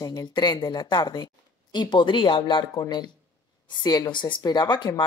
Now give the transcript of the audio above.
En el tren de la tarde y podría hablar con él. Cielos, esperaba que